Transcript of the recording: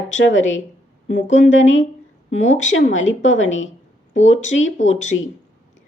அற்றவரே, முகுந்தனே, மோக்ஷம் அளிப்பவனே, போற்றி போற்றி.